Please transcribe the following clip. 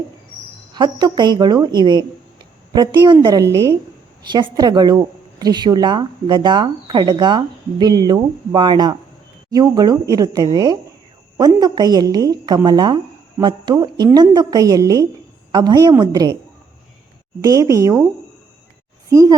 10 ಕೈಗಳು ಇವೆ. ಪ್ರತಿಯೊಂದರಲ್ಲಿ ಶಸ್ತ್ರಗಳು ತ್ರಿಶೂಲ, ಗದಾ, ಖಡ್ಗ, ಬಿಲ್ಲು, ಬಾಣ ಇವುಗಳು ಇರುತ್ತವೆ. ಒಂದು ಕೈಯಲ್ಲಿ ಕಮಲ ಮತ್ತು ಇನ್ನೊಂದು ಕೈಯಲ್ಲಿ ಅಭಯ ಮುದ್ರೆ. ದೇವಿಯು ಸಿಂಹ.